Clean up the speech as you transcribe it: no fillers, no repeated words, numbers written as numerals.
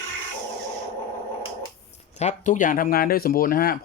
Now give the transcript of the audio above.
ครับทุกอย่างทำงานได้สมบูรณ์นะฮะ